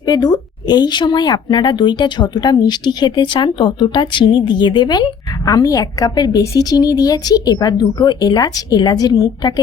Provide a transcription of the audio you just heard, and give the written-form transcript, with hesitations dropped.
দুধ। এই সময় আপনারা দইটা যতটা মিষ্টি খেতে চান ততটা চিনি দিয়ে দেবেন। আমি 1 কাপের বেশি চিনি দিয়েছি। এবার দুটো এলাচের মুখটাকে